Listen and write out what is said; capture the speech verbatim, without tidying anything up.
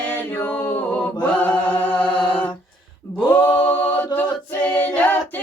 Люба, буду целяти.